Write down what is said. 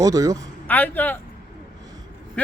O da yok. Ayda.